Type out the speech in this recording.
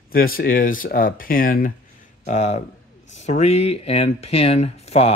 This is pin 3 and pin 5.